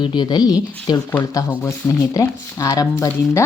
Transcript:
ವಿಡಿಯೋದಲ್ಲಿ ತಿಳ್ಕೊಳ್ತಾ ಹೋಗುವ ಸ್ನೇಹಿತರೆ. ಆರಂಭದಿಂದ.